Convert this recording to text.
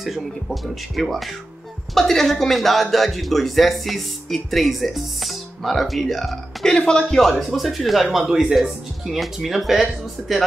Seja muito importante, eu acho. Bateria recomendada de 2S e 3S. Maravilha! Ele fala aqui, olha, se você utilizar uma 2S de 500 mAh, você terá